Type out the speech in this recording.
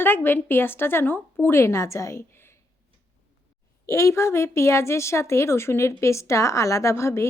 রাখবেন পেঁয়াজটা যেন পুড়ে না যায়। এইভাবে পেঁয়াজের সাথে রসুনের পেস্টটা আলাদাভাবে।